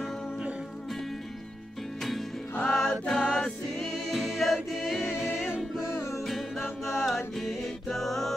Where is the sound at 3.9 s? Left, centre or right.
Centre.